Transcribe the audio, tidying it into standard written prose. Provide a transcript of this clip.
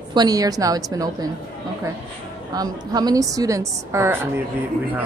20 years now it's been open. Okay. How many students are? Approximately we have.